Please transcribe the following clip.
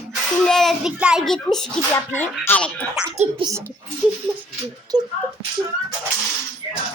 Şimdi elektrikler gitmiş gibi yapayım. Elektrikler gitmiş gibi. Gitmiş gibi. Gitmiş gibi.